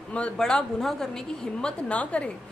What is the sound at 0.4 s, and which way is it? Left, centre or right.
A woman's voice, centre.